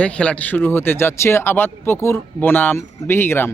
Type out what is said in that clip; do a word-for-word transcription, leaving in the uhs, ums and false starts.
খেলাটি শুরু হতে যাচ্ছে আবাদপুকুর বনাম বিহিগ্রাম।